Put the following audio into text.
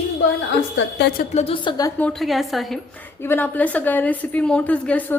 Burn असतात त्याच्यातला जो सगळ्यात मोठा गॅस आहे, इवन आपल्या सगळ्या रेसिपी मोठ्याच गॅसवर.